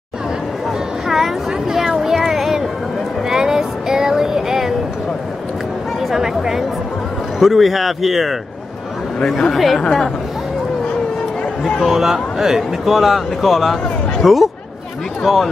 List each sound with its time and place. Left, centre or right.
1.0 s a sound: centre
6.1 s speech: centre
9.2 s speech: centre
11.6 s speech: centre